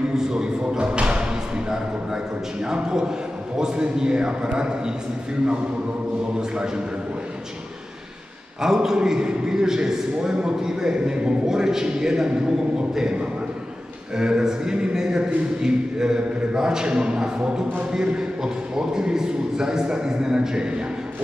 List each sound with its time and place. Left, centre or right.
0.1 s speech: centre
2.6 s a man's voice: centre
8.5 s a man's voice: centre